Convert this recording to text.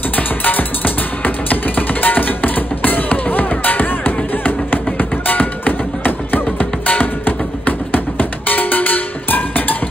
(no speech)